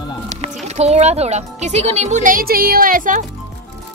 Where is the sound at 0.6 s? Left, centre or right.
Right.